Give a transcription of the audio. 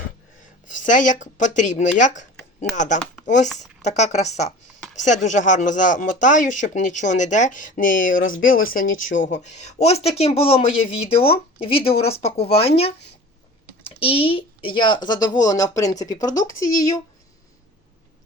Все як потрібно, як надо. Ось така краса. Все дуже гарно замотаю, щоб нічого ніде не розбилося, нічого. Ось таким було моє відео, відео розпакування. І я задоволена, в принципі, продукцією.